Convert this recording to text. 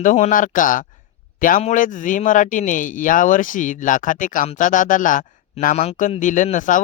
होणार का? त्यामुळेच झी मराठीने यावर्षी लाखात एक आमचा दादाला नामांकन दिलं नसावं.